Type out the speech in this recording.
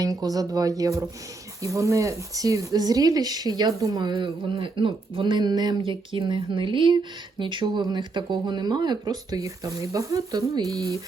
За 2 євро. І вони ці зріліші, я думаю, вони не м'які, не гнилі, нічого в них такого немає, просто їх там і багато. Ну і